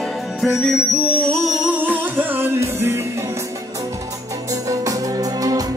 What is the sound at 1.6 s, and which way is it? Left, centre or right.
Music, right.